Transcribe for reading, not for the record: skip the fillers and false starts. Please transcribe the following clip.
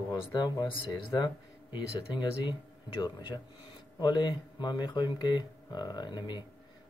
12 و 13 این setting از این جور می‌شه. حالا ما می‌خواهیم که نمی.